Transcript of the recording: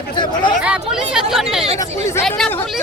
হ্যাঁ, পুলিশের জন্য এটা পুলিশ।